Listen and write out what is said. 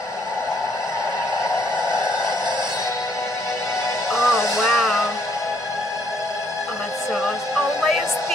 Oh, wow. Oh, that's so awesome. Oh, Leia's